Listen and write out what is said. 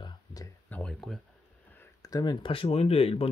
이제 나와 있고요. 그 다음에 85년도에 일본.